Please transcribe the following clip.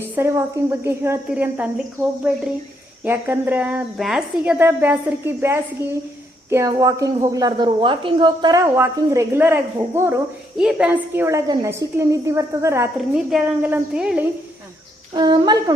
ಸರಿ ವಾಕಿಂಗ್ ಬಗ್ಗೆ ಹೇಳ್ತೀರಿ ಅಂತ ಅನ್ಲಿಕ್ಕೆ ಹೋಗ್ಬೇಡ್ರಿ. ಯಾಕಂದ್ರೆ ಬ್ಯಾಸಿಗೆದ ಬ್ಯಾಸರ್ಕಿ ಬ್ಯಾಸ್ಗಿ ವಾಕಿಂಗ್ ಹೋಗ್ಲಾರ್ದವ್ರು ವಾಕಿಂಗ್ ಹೋಗ್ತಾರ. ವಾಕಿಂಗ್ ರೆಗ್ಯುಲರ್ ಆಗಿ ಹೋಗೋರು ಈ ಬ್ಯಾಸ್ಗಿ ಒಳಗೆ ನಶಿಕ್ಲಿ ನಿದ್ದೆ ಬರ್ತದ, ರಾತ್ರಿ ನಿದ್ದೆ ಆಗಂಗಿಲ್ಲ ಅಂತ ಹೇಳಿ ಮಲ್ಕೊಂಡು.